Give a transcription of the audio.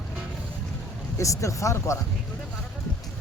ইস্তেগফার করা।